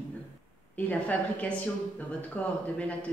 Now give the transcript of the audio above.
Et la fabrication dans votre corps de mélatonine.